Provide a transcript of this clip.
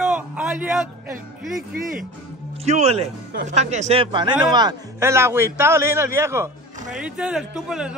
Alias el Cri Cri. ¿Qué huele? Para que sepan, ¿eh? Nomás. El agüitado le viene al viejo. Me dice el tubo.